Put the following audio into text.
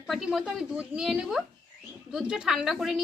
বাটি মতো আমি দুধ নিয়ে নেব। দুধটা ঠান্ডা করে নিয়ে।